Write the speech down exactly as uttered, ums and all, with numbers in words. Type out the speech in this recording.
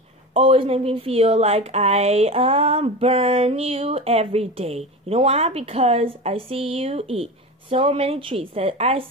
Always make me feel like I um burn you every day. You know why? Because I see you eat so many treats that I